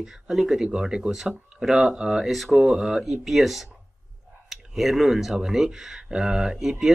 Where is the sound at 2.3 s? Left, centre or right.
Centre.